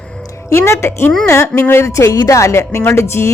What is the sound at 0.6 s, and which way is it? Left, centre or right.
Speech, left.